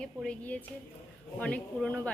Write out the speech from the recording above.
পড়ে গিয়েছে, অনেক পুরনো।